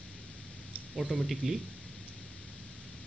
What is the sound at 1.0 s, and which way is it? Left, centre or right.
Speech, centre.